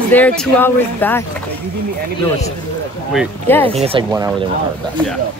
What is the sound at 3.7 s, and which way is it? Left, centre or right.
Speech, centre.